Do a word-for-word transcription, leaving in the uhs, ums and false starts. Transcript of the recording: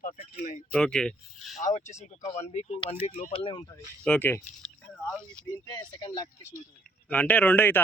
Perfect ఉన్నాయి. Okay. ఆవు వచ్చేసి ఇంకొక one week one week లోపలనే ఉంటుంది. ఓకే. ఆవు ఇప్పుడు ఇంతే సెకండ్ లాక్టేషన్ ఉంటుంది. అంటే రెండు అవుతా.